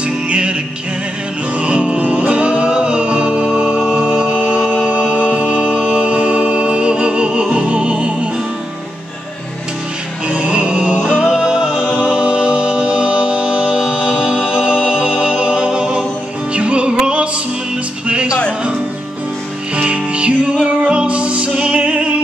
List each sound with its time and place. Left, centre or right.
0.3 s music: right
1.6 s music: right
10.2 s music: right
19.7 s music: right